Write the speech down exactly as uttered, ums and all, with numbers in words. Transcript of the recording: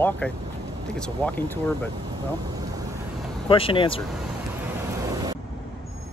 Walk. I think it's a walking tour, but well, question answered.